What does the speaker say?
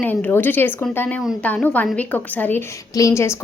నేను రోజు చేసుకుంటానే ఉంటాను. 1 వీక్ ఒకసారి క్లీన్ చేసుకో.